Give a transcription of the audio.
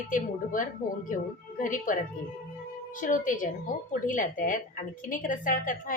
ते मूठभर होऊन घेऊन घरी परत गेली. श्रोतेजन हो, पुढील अध्यायात आणखीन एक रसाळ कथा.